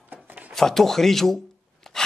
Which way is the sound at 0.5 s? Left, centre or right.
Centre.